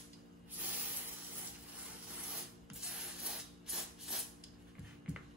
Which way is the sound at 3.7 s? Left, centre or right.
Centre.